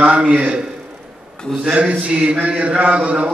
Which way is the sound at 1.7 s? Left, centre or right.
Right.